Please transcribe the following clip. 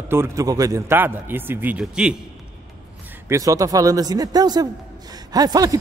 Toro que trocou a dentada, esse vídeo aqui, o pessoal tá falando assim, Netão, você fala que